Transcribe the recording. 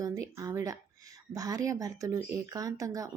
ఆవిడ. భార్యాభర్తలు ఏకాంతంగా.